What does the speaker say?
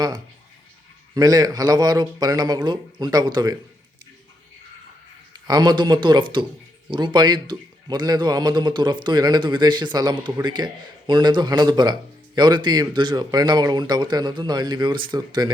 ಮೇಲೆ ಹಲವಾರು ಪರಿಣಾಮಗಳು ಉಂಟಾಗುತ್ತವೆ. ಆಮದು ಮತ್ತು ರಫ್ತು, ರೂಪಾಯಿ. ಮೊದಲನೇದು ಆಮದು ಮತ್ತು ರಫ್ತು, ಎರಡನೇದು ವಿದೇಶಿ ಸಾಲ ಮತ್ತು ಹೂಡಿಕೆ, ಮೂರನೇದು ಹಣದುಬ್ಬರ. ಯಾವ ರೀತಿ ಪರಿಣಾಮಗಳು ಉಂಟಾಗುತ್ತೆ ಅನ್ನೋದು ನಾನು ಇಲ್ಲಿ ವಿವರಿಸುತ್ತೇನೆ.